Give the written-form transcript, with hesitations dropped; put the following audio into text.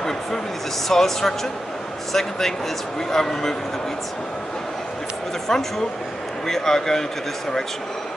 We're improving the soil structure. Second thing is we are removing the weeds. With the Frontvuo, we are going to this direction.